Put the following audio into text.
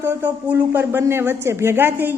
તો પુલ ઉપર બંને વચ્ચે ભેગા થઈ.